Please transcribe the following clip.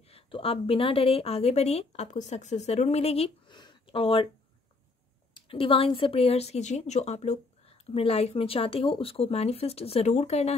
तो आप बिना डरे आगे बढ़िए, आपको सक्सेस ज़रूर मिलेगी। और डिवाइन से प्रेयर्स कीजिए, जो आप लोग अपने लाइफ में चाहते हो उसको मैनिफेस्ट ज़रूर करना।